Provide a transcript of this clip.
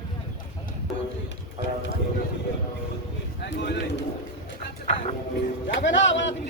যাবে না।